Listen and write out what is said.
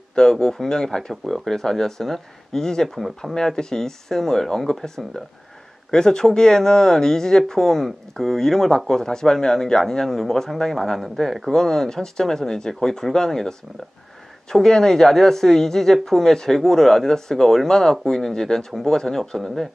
있다고 분명히 밝혔고요. 그래서 아디다스는 이지 제품을 판매할 뜻이 있음을 언급했습니다. 그래서 초기에는 이지 제품 그 이름을 바꿔서 다시 발매하는 게 아니냐는 루머가 상당히 많았는데 그거는 현 시점에서는 이제 거의 불가능해졌습니다. 초기에는 이제 아디다스 이지 제품의 재고를 아디다스가 얼마나 갖고 있는지에 대한 정보가 전혀 없었는데.